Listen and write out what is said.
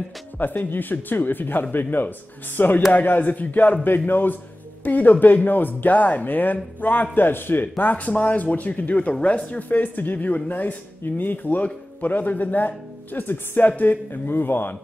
I think you should too if you got a big nose. So yeah, guys, if you got a big nose, be the big nose guy, man. Rock that shit. Maximize what you can do with the rest of your face to give you a nice, unique look. But other than that, just accept it and move on.